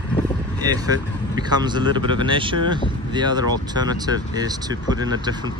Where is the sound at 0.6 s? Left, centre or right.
Centre.